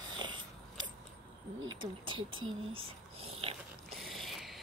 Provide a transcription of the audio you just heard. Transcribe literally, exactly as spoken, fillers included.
Little titties.